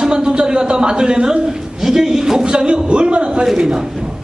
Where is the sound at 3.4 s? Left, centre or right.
Centre.